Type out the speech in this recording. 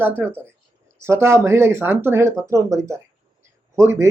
ಅಂತ ಹೇಳ್ತಾರೆ. ಸ್ವತಃ ಮಹಿಳೆಗೆ ಸಾಂತ್ವನ ಹೇಳಿ ಪತ್ರವನ್ನು ಬರೀತಾರೆ. ಹೋಗಿ.